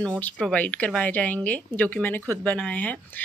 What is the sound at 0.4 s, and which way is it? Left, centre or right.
Speech, centre.